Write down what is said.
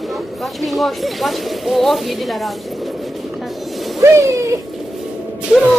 Kaç Mingoş kaç. Oo, yediler abi. Sen.